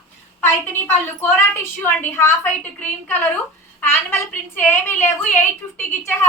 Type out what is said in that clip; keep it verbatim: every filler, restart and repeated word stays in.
పైతని పళ్ళు, కోరా టిష్యూ అండి. Half white cream colour, animal prints ఏమీ లేవు. ఎయిట్ ఫిఫ్టీకి ఇచ్చే.